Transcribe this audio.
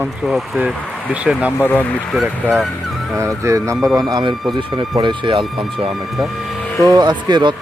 হচ্ছে বিশ্বের নাম্বার 1 মিষ্টির একটা, যে নাম্বার 1 আমের পজিশনে পড়ে সেই আলফানসো আম একটা। তো আজকে রথ।